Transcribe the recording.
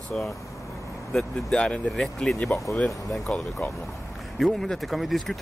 Så det er en rett linje bakover. Den kaller vi kanon. Jo, men dette kan vi diskutere.